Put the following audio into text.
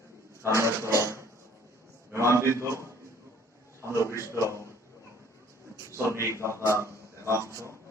সম্মানিত মেহমানবৃন্দ, সামনে উপবিষ্ট শ্রমিক জনতার একাংশ।